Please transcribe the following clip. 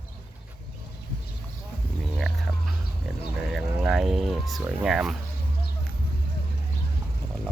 เนี่ยครับเป็นยังไงสวยงาม